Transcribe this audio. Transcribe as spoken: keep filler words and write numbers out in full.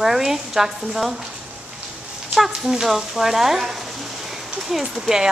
Where are we? Jacksonville. Jacksonville, Florida. And here's the B A.